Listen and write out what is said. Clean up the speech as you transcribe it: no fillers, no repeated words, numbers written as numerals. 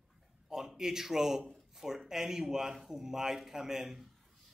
on each row for anyone who might come in.